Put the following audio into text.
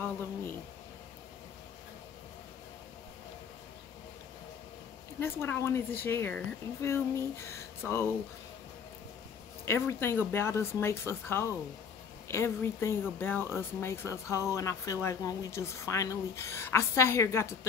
All of me. And that's what I wanted to share. You feel me? So everything about us makes us whole. Everything about us makes us whole. And I feel like when we just finally, I sat here, got to